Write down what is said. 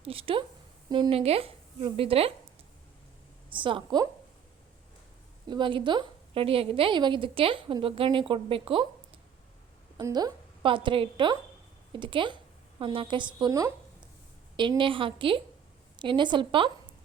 ಇಷ್ಟು ನುಣ್ಣಗೆ ರುಬ್ಬಿದರೆ ಸಾಕು. ಇವಾಗಿದು ರೆಡಿಯಾಗಿದೆ. ಇವಾಗ ಇದಕ್ಕೆ ಒಂದು ಒಗ್ಗರಣೆ ಕೊಡಬೇಕು. ಒಂದು ಪಾತ್ರೆ ಇಟ್ಟು ಇದಕ್ಕೆ ಒಂದು 4 ಸ್ಪೂನು ಎಣ್ಣೆ ಹಾಕಿ, ಎಣ್ಣೆ ಸ್ವಲ್ಪ.